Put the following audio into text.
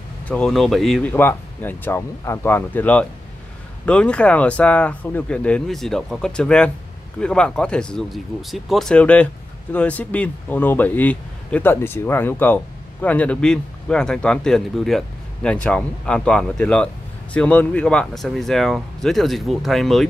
Cho Hono 7i quý vị các bạn, nhanh chóng, an toàn và tiện lợi. Đối với những khách hàng ở xa không điều kiện đến với di động cao cấp.vn, quý vị các bạn có thể sử dụng dịch vụ ship code COD. Chúng tôi ship pin Hono 7i đến tận địa chỉ khách hàng yêu cầu. Quý hàng nhận được pin, quý hàng thanh toán tiền thì bưu điện, nhanh chóng, an toàn và tiện lợi. Xin cảm ơn quý vị các bạn đã xem video giới thiệu dịch vụ thay mới.